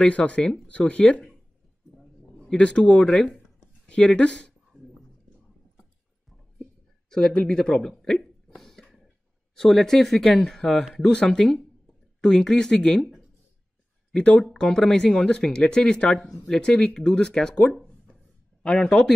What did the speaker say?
Overdrives are same. So here it is 2 overdrive, here it is, so that will be the problem, right? So let's say if we can do something to increase the gain without compromising on the swing. Let's say we do this cascode, and on top we